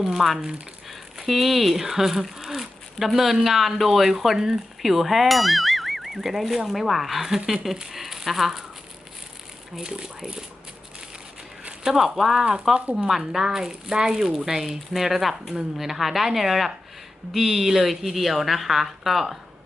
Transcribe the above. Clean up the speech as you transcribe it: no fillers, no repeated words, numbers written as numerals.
มัน ที่ ดำเนินงานโดยคนผิวแห้ง มันจะได้เรื่องไม่หว่า นะคะ ให้ดูให้ดู จะบอกว่าก็คุมมันได้อยู่ในระดับหนึ่งเลยนะคะ ได้ในระดับดีเลยทีเดียวนะคะ ก็